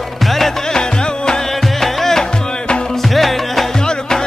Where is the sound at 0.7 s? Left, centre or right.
Left.